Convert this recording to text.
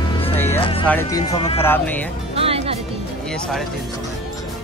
सही है, 350 में ख़राब नहीं है। हाँ, 350। ये 350 में।